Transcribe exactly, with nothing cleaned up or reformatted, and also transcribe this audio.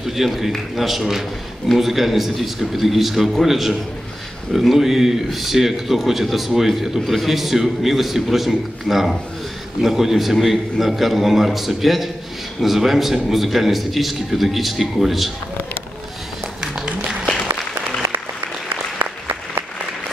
Студенткой нашего музыкально-эстетического педагогического колледжа. Ну и все, кто хочет освоить эту профессию, милости просим к нам. Находимся мы на Карла Маркса пять, называемся Музыкально-эстетический педагогический колледж.